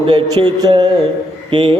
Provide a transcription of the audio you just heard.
രക്ഷിച്ച്.